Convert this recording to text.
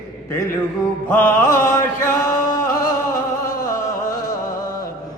తెలుగు భాష.